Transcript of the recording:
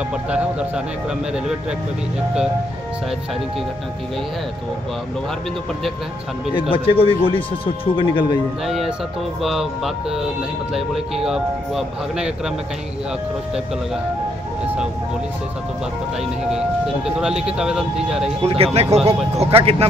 पड़ता है। उधर से आने के क्रम में रेलवे ट्रैक पर भी एक शायद फायरिंग की घटना की गई है, तो हम लोग हर बिंदु पर देख रहे हैं, छानबीन। एक बच्चे को भी गोली से छू कर निकल गई है। नहीं, ऐसा तो बात नहीं बतलाई, बोले कि भागने के क्रम में कहीं खरोच टाइप का लगा है, ऐसा गोली से ऐसा तो बात बताई नहीं गई। तो इनके द्वारा लिखित आवेदन दी जा रही है। कुल कितने खोखा कितना?